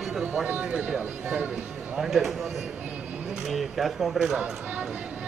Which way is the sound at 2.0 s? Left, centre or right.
Centre.